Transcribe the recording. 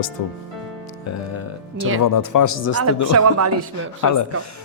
Prostu czerwona twarz ze Ale wstydu. przełamaliśmy wszystko.